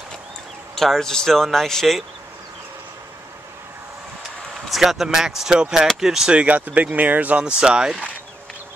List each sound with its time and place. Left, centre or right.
0.7 s speech: centre
4.6 s speech: centre
6.3 s speech: right